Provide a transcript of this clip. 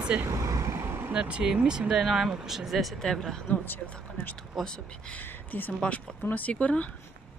Znači, mislim da je najam oko 60 evra noć ili tako nešto po osobi. Nisam baš potpuno sigurna.